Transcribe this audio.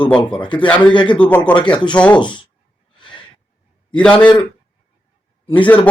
দুর্বল করা। কিন্তু আমেরিকাকে দুর্বল করা কি এত সহজ? ইরানের নিজের।